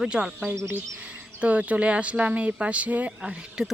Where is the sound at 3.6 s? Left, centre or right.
Centre.